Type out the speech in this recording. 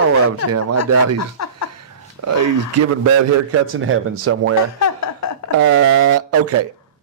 I loved him. I doubt he's giving bad haircuts in heaven somewhere. Okay.